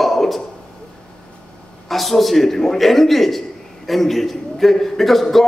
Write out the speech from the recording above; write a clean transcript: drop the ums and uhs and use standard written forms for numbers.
About associating or engaging, okay? Because God.